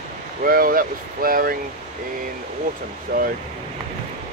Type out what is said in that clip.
Well, that was flowering in autumn, so.